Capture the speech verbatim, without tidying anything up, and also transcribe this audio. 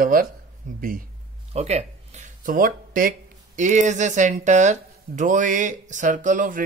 Our B. Okay, so what, take A as a center, draw a circle of